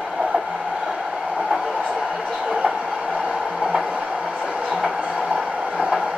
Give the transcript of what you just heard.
Nächste Haltestelle: Sandstraße.